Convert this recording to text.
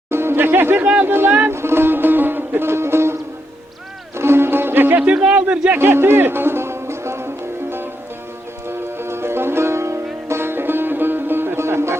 Ceketi kaldır lan. Ceketi kaldır, ceketi.